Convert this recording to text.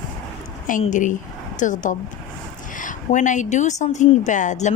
Angry تغضب. When I do something bad، لما.